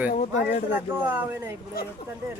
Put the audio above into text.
ప్రభుత్వం రేటు తగ్గింది. ఇప్పుడు ఎంతంటే.